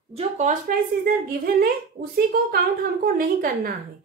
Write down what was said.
जो cost price इधर given है उसी को काउंट हमको नहीं करना है।